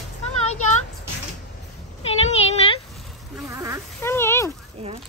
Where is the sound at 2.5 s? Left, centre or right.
Left.